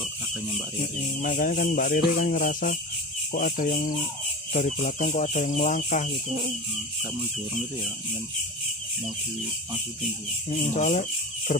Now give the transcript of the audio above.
Raganya Mbak Rere. Makanya kan Mbak Rere kan ngerasa kok ada yang dari belakang, kok ada yang melangkah gitu. Kayak mau dorong gitu ya, mau dimasukin gitu. Soalnya.